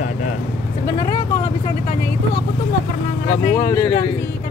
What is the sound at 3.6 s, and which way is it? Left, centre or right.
Speech, centre.